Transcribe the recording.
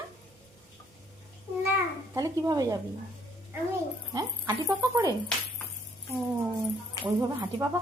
না। তাহলে কিভাবে যাবি? আমি। হ্যাঁ, হাঁটি পাপা করে? ও, ওইভাবে হাঁটি পাপা।